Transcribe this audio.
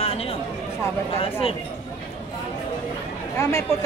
Ano yun? Sabi talaga. Maasim. Ah, may puto.